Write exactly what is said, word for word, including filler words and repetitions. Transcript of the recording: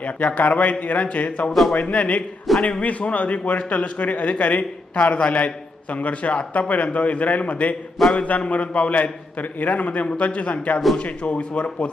या कारवाईत इराणचे चौदा वैज्ञानिक आणि वीसहून अधिक वरिष्ठ लष्करी अधिकारी ठार झाले आहेत. संघर्ष आतापर्यंत इस्रायलमध्ये बावीस जण मरण पावले आहेत, तर इराणमध्ये मृतांची संख्या दोनशे चोवीसवर पोहोचली.